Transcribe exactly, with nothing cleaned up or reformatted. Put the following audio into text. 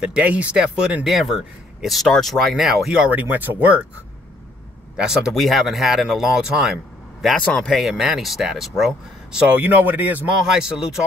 The day he stepped foot in Denver, it starts right now. He already went to work. That's something we haven't had in a long time. That's on Peyton Manning status, bro. So you know what it is. Mile high salute to